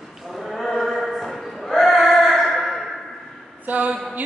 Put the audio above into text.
So you.